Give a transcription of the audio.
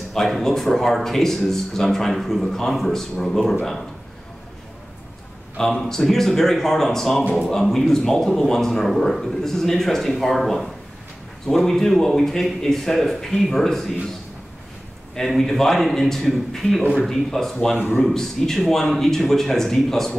I can look for hard cases because I'm trying to prove a converse or a lower bound. So here's a very hard ensemble. We use multiple ones in our work, but this is an interesting hard one. So what do we do? Well, we take a set of p vertices and we divide it into p over d plus 1 groups, each of which has d plus